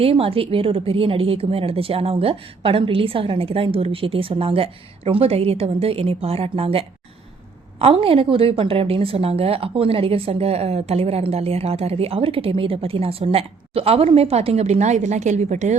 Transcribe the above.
இதே மாதிரி வேறொரு பெரிய நடிகைக்குமே நடந்துச்சு. ஆனால் அவங்க படம் ரிலீஸ் ஆகிற அன்னைக்கு தான் இந்த ஒரு விஷயத்தையே சொன்னாங்க. ரொம்ப தைரியத்தை வந்து என்னை பாராட்டினாங்க. அவங்க எனக்கு உதவி பண்ணுறேன் அப்படின்னு சொன்னாங்க. அப்போ வந்து நடிகர் சங்க தலைவராக இருந்தார் இல்லையா ராதாரவி, அவர்கிட்டயுமே இதை பற்றி நான் சொன்னேன். ஸோ அவருமே பார்த்தீங்க அப்படின்னா இதெல்லாம் கேள்விப்பட்டு